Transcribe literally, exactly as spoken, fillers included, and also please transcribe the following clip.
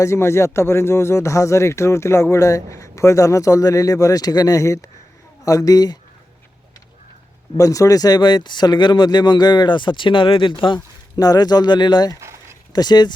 माझी आत्तापर्यंत जवळजवळ दहा हजार हेक्टरवरती लागवड आहे. फळधारणा चालू झालेले बऱ्याच ठिकाणी आहेत. अगदी बनसोडे साहेब आहेत सलगरमधले, मंगळवेढा सातशे नारळ दिलता, नारळ चालू झालेला आहे. तसेच.